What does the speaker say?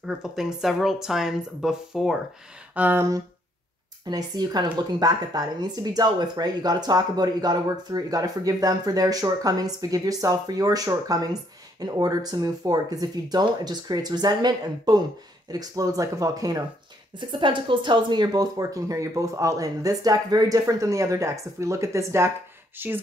hurtful things several times before. And I see you kind of looking back at that. It needs to be dealt with, right? You got to talk about it. You got to work through it. You got to forgive them for their shortcomings, forgive yourself for your shortcomings in order to move forward. Because if you don't, it just creates resentment and boom, it explodes like a volcano. The Six of Pentacles tells me you're both working here. You're both all in. This deck, very different than the other decks. If we look at this deck, she's